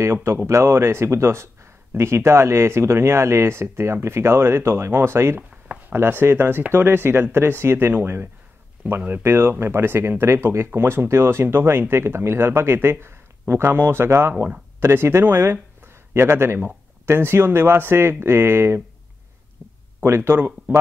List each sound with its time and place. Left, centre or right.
0.0 s speech: right
8.8 s speech: right
9.2 s speech: right
19.6 s a sound: right
20.0 s speech: right
20.3 s speech: right